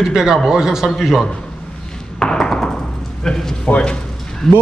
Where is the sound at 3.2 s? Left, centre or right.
Centre.